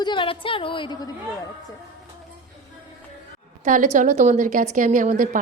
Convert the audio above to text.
খুঁজে বেড়াচ্ছে আর ও এদিক ওদিক ঘুরে বেড়াচ্ছে। তাহলে চলো তোমাদেরকে আজকে আমি আমাদের।